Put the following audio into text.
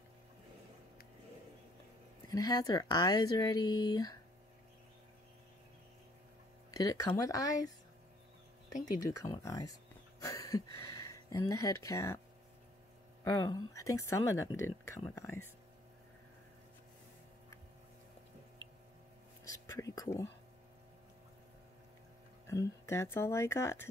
And it has her eyes already. Did it come with eyes? I think they do come with eyes. And the head cap. Oh, I think some of them didn't come with eyes. It's pretty cool. And that's all I got.